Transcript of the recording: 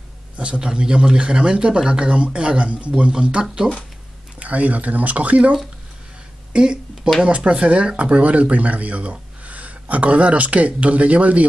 Las atornillamos ligeramente para que hagan buen contacto. Ahí lo tenemos cogido. Y podemos proceder a probar el primer diodo. Acordaros que donde lleva el diodo